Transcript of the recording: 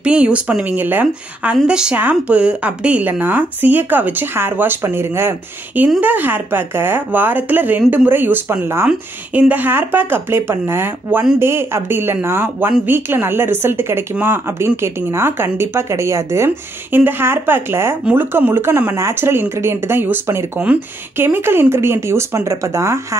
எப்பயும் யூஸ் பண்ணுவீங்கல்ல அந்த ஷாம்பு, அப்படி இல்லைன்னா சீயக்காய் வச்சு ஹேர் வாஷ் பண்ணிருங்க. இந்த ஹேர் பேக்கை வாரத்தில் 2 முறை யூஸ் பண்ணலாம். இந்த hair pack apply பண்ண 1 டே அப்படி இல்லைன்னா 1 வீக்ல நல்ல ரிசல்ட் கிடைக்குமா அப்படின்னு கேட்டிங்கன்னா கண்டிப்பாக கிடையாது. இந்த ஹேர் பேக்கில் முழுக்க முழுக்க நம்ம நேச்சுரல் இன்க்ரீடியன்ட் தான் யூஸ் பண்ணியிருக்கோம். Chemical ingredient use பண்ணுறப்ப தான்.